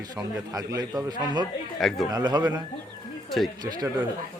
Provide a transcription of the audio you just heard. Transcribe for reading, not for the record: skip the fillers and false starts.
সঙ্গে থাকলে তবে সম্ভব, একদম, নাহলে হবে না। ঠিক। চেষ্টাটা।